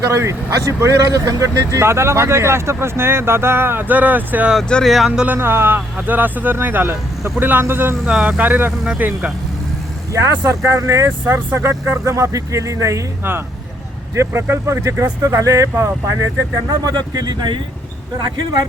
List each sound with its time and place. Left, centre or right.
0.1 s speech: right
4.7 s speech: centre
5.2 s speech: right
8.0 s speech: centre
10.2 s speech: right
14.2 s speech: right
16.8 s speech: right